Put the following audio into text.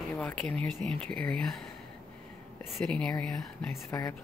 You walk in, here's the entry area, the sitting area, nice fireplace.